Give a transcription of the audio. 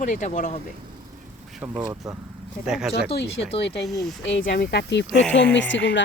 এটা বড় হবে সম্ভবত। দেখা যাক যত ইসে তো এটাই নিয়ে নিছে। এই যে আমি কাটি প্রথম মিষ্টি কুমড়া।